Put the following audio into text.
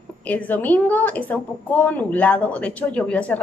Es domingo, está un poco nublado. De hecho, llovió hace